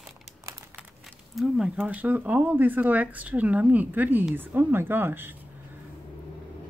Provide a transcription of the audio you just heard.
Oh my gosh, all these little extra nummy goodies. Oh my gosh.